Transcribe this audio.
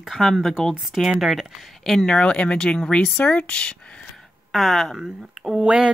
Become the gold standard in neuroimaging research, which